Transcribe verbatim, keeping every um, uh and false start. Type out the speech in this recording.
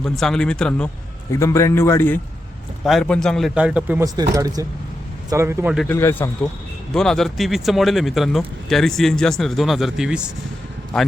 पण चांगली मित्रांनो, एकदम ब्रँड न्यू गाडी आहे. टायर पण चांगले, टायर टप्पे मस्त आहेत गाडीचे. चला, मी तुम्हाला डिटेल काय सांगतो. दोन हजार तेवीसचं मॉडेल आहे मित्रांनो. Carry C N G असणार दोन हजार तेवीस. आणि.